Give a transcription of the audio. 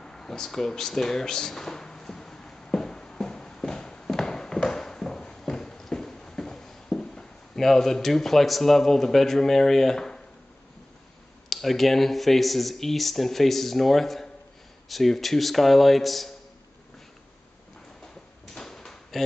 Let's go upstairs. Now the duplex level, the bedroom area, again faces east and faces north. So you have two skylights.